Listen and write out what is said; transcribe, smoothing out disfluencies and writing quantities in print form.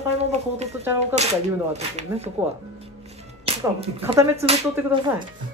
買い物ばこうとっとちゃろうかとか言うのはちょっとね、そこは。そこは固めつぶっとってください。